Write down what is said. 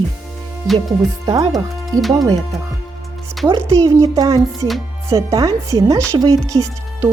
Як у виставах і балетах. Спортивні танці – це танці на швидкість.